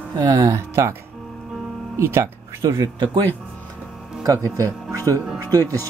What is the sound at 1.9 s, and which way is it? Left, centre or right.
Speech, right.